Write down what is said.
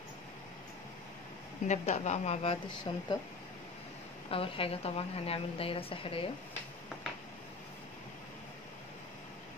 نبدأ بقى مع بعض الشنطة. أول حاجة طبعا هنعمل دايرة سحرية.